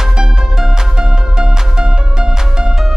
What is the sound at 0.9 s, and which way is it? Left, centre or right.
Music, right.